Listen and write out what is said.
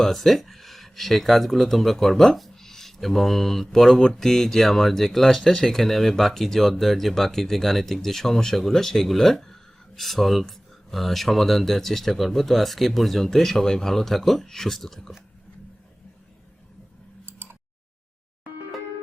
আছে, সেই কাজগুলো তোমরা করবা। এবং পরবর্তী যে আমার যে ক্লাসটা, সেখানে আমি বাকি যে অধ্যায়ের যে বাকি যে গাণিতিক যে সমস্যাগুলো সেগুলোর সলভ সমাধান দেওয়ার চেষ্টা করব। তো আজকে এই পর্যন্তই, সবাই ভালো থাকো, সুস্থ থাকো।